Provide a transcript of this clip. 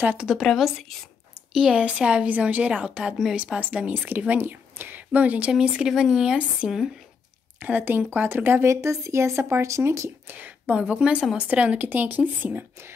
Mostrar tudo pra vocês. E essa é a visão geral, tá? Do meu espaço da minha escrivaninha. Bom, gente, a minha escrivaninha é assim. Ela tem 4 gavetas e essa portinha aqui. Bom, eu vou começar mostrando o que tem aqui em cima.